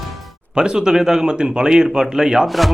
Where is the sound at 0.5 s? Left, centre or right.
Right.